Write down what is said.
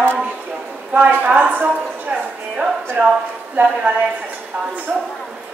Un video. Qua è falso, c'è un vero, però la prevalenza è sul falso.